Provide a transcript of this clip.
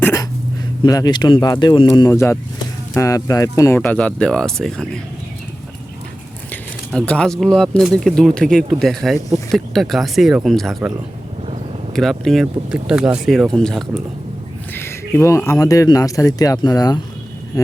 Black stone বাদে অন্য অন্য জাত প্রায় 15টা জাত দেওয়া আছে এখানে। আর গাছগুলো আপনাদেরকে দূর থেকে একটু দেখায়, প্রত্যেকটা গাছে এরকম ঝাঁকড়ালো, গ্রাফটিংয়ের প্রত্যেকটা গাছে এরকম ঝাঁকড়ালো। এবং আমাদের নার্সারিতে আপনারা